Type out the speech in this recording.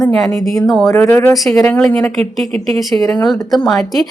ഞാൻ ഇതിൽ നിന്ന് ഓരോരോരോ ശിഖരങ്ങൾ ഇങ്ങനെ കിട്ടി കിട്ടി ശിഖരങ്ങളെടുത്ത് മാറ്റി.